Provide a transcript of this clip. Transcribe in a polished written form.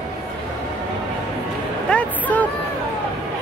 That's so.